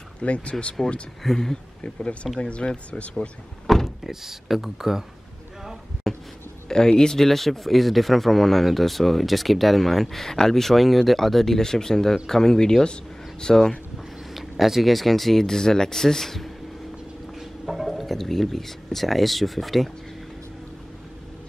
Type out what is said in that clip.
Linked to sport. People, if something is red, so it's sporty. It's a good car. Each dealership is different from one another, so just keep that in mind. I'll be showing you the other dealerships in the coming videos. So as you guys can see, this is a Lexus. Look at the wheelbase. It's a IS250.